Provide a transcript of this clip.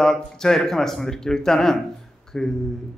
제가 이렇게 말씀드릴게요. 일단은 그